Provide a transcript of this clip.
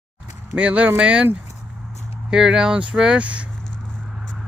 Me and Little Man here at Allen's Fresh.